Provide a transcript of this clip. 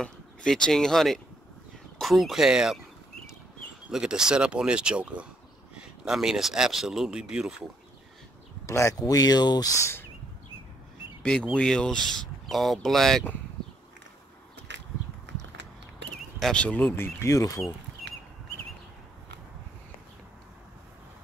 1500 crew cab. Look at the setup on this joker. I mean, it's absolutely beautiful. Black wheels, big wheels, all black. Absolutely beautiful.